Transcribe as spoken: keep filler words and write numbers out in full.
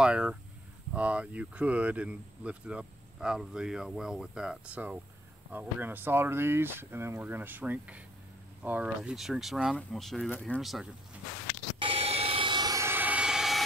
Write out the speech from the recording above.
Wire, uh, you could and lift it up out of the uh, well with that. So uh, we're gonna solder these, and then we're gonna shrink our uh, heat shrinks around it, and we'll show you that here in a second.